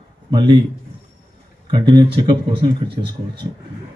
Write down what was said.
మళ్ళీ continuous checkup కోసం ఇక్కడ చేసుకోవచ్చు.